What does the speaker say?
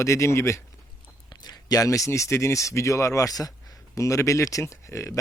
Dediğim gibi gelmesini istediğiniz videolar varsa bunları belirtin.